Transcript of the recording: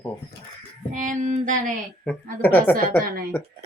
എന്താണ് അത്? പ്രസാദാണ്.